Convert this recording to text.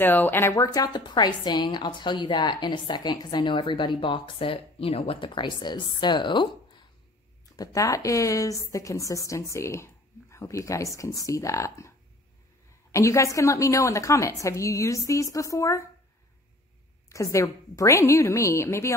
So, and I worked out the pricing. I'll tell you that in a second because I know everybody balks at, you know, what the price is. So, but that is the consistency. I hope you guys can see that. And you guys can let me know in the comments. Have you used these before? Because they're brand new to me. Maybe